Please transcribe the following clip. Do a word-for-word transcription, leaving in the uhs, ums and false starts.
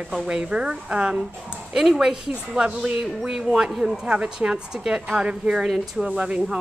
Waiver. Um, anyway, he's lovely. We want him to have a chance to get out of here and into a loving home.